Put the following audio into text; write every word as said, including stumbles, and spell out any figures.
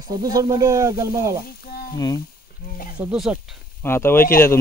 सदुसष्ट मध्ये जन्म झाला. हम्म. सदुसष्ट. मग आता वय किती आहे तुमचं?